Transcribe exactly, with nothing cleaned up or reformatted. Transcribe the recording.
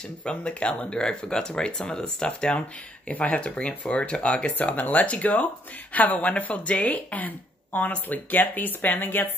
From the calendar. I forgot to write some of the stuff down if I have to bring it forward to August. So I'm gonna let you go. Have a wonderful day, and honestly, get these spend and gets.